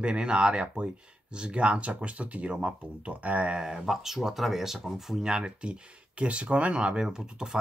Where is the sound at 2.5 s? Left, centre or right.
Right.